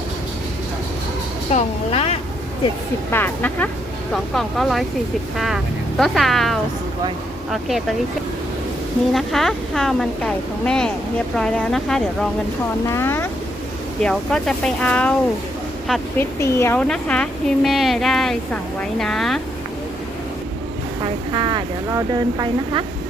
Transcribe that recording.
กล่องละ 70 บาทนะคะสองกล่องก็ 140 ค่ะตัวสาว โอเค ตอนนี้ นี่นะคะ ข้าวมันไก่ของแม่เรียบร้อยแล้วนะคะ เดี๋ยวรอเงินทอนนะ เดี๋ยวก็จะไปเอาผัดก๋วยเตี๋ยวนะคะ ที่แม่ได้สั่งไว้นะ ไปค่ะ เดี๋ยวเราเดินไปนะคะ